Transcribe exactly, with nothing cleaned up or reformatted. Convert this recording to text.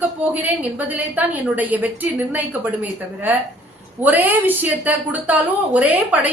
போகிறேன் என்பதிலே தான் என்னுடைய வெற்றி நிர்ணயிக்கப்படுமே தவிர, ஒரே விஷயத்தை கொடுத்தாலும் ஒரே படை.